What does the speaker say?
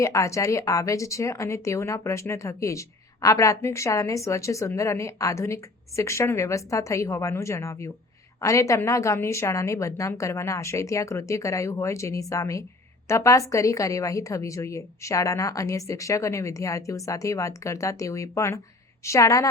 આચાર્ય આવે જ છે અને તેઓના પ્રશ્ન થકી જ આ પ્રાથમિક શાળાને સ્વચ્છ, સુંદર અને આધુનિક શિક્ષણ વ્યવસ્થા થઈ હોવાનું જણાવ્યું અને તેમના ગામની શાળાને બદનામ કરવાના આશયથી આ કૃત્ય કરાયું હોય જેની સામે તપાસ કરી કાર્યવાહી થવી જોઈએ. શાળાના અન્ય શિક્ષક અને વિદ્યાર્થીઓ સાથે વાત કરતા તેઓએ પણ શાળાના